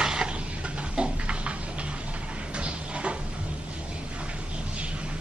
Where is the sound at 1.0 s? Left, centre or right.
Right.